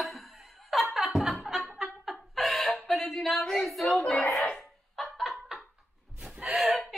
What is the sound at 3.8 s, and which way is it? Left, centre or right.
Speech, centre.